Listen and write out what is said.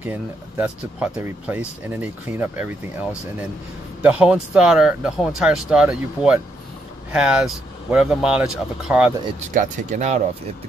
In, that's the part they replaced, and then they clean up everything else. And then the whole entire starter you bought has whatever the mileage of the car that it got taken out of. If the